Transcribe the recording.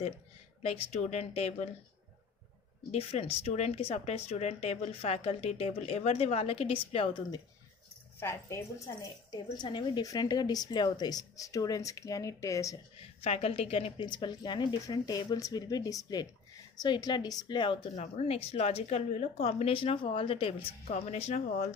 Like student table different, స్టూడెంట్కి separate student table, faculty table, ఎవరిది వాళ్ళకి డిస్ప్లే అవుతుంది. టేబుల్స్ అనేవి డిఫరెంట్గా డిస్ప్లే అవుతాయి. స్టూడెంట్స్కి కానీ, ఫ్యాకల్టీకి కానీ, ప్రిన్సిపల్కి కానీ different tables will be displayed. So ఇట్లా డిస్ప్లే అవుతున్నప్పుడు నెక్స్ట్ లాజికల్ వ్యూలో combination of all the tables, combination of all.